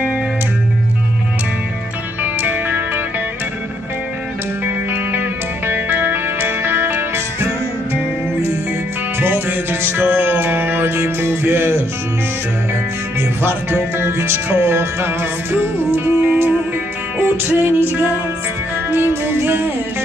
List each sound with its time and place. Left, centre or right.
5.7 s music: right
9.2 s music: right
13.4 s music: right
16.1 s music: right